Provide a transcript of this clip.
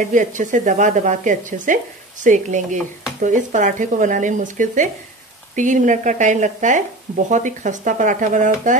भी अच्छे से दबा दबा के अच्छे से सेक लेंगे। तो इस पराठे को बनाने में मुश्किल से 3 मिनट का टाइम लगता है। बहुत ही खस्ता पराठा बना होता है।